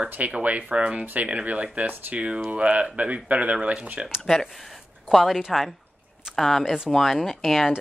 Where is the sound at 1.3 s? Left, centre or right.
Right.